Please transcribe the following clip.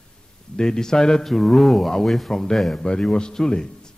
They decided to row away from there, but it was too late.